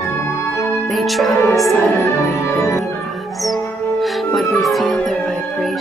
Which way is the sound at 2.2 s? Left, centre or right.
Left.